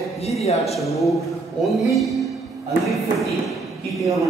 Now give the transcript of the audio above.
ఈ reaction only aliphatic, keeping.